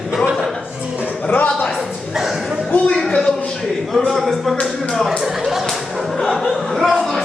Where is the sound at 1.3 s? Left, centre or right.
Left.